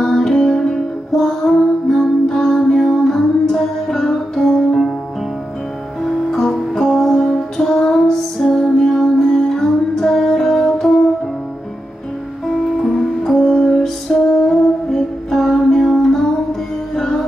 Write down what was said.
나를 원한다면 언제라도 꺾어줬으면 해. 언제라도 꿈꿀 수 있다면 어디라도.